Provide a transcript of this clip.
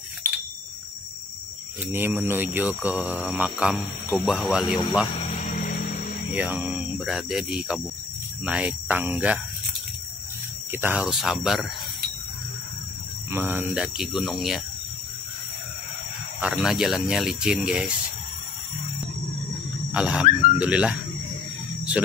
Ini menuju ke makam Kubah Waliullah yang berada di Kabupaten. Naik tangga, kita harus sabar mendaki gunungnya karena jalannya licin, guys. Alhamdulillah.